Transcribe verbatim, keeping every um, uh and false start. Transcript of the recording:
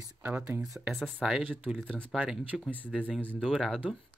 Ela tem essa saia de tule transparente com esses desenhos em dourado.